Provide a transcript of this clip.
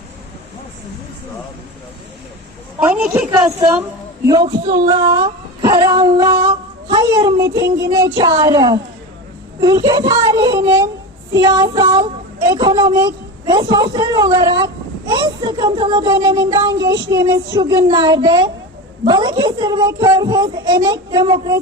12 Kasım yoksulluğa, karanlığa hayır mitingine çağrı. Ülke tarihinin siyasal, ekonomik ve sosyal olarak en sıkıntılı döneminden geçtiğimiz şu günlerde Balıkesir ve Körfez Emek Demokrasi